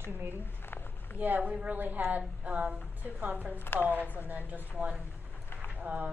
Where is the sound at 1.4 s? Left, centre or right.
Right.